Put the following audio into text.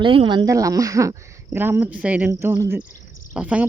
இங்கே வந்துடலாமா கிராமத்து சைடுன்னு தோணுது. பசங்க.